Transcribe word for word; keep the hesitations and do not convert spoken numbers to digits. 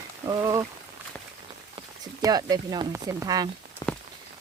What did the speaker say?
โอ้ สุดยอดเลยพี่น้องเส้นทาง